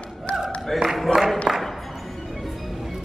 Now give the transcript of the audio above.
Baby.